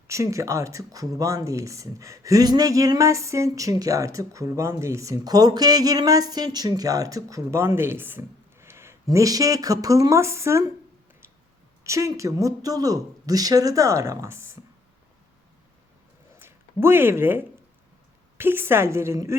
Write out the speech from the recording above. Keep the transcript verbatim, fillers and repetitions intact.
Çünkü artık kurban değilsin. Hüzne girmezsin çünkü artık kurban değilsin. Korkuya girmezsin çünkü artık kurban değilsin. Neşeye kapılmazsın çünkü mutluluğu dışarıda aramazsın. Bu evre piksellerin